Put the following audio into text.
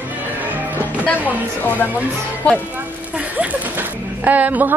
Them ones or them ones. What? We'll have